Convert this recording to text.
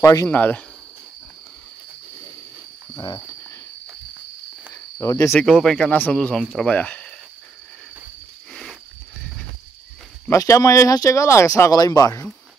Quase nada. É. Eu vou descer que eu vou pra Encarnação dos Homens trabalhar. Mas que amanhã já chega lá, essa água lá embaixo.